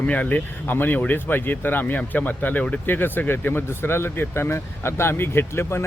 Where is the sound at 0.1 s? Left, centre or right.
Centre.